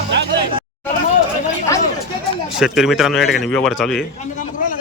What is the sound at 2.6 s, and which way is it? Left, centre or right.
A man's voice, centre.